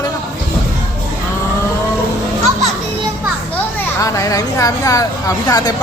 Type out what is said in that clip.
เลยนะ เขาปากเรียนปากเลอะเลยอ่ะ ไหนไหนพิธาพิธาพิธาเต็ม